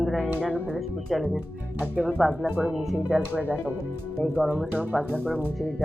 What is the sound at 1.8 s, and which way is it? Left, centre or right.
Speech, right.